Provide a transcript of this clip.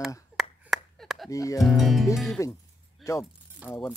The beekeeping job. I want.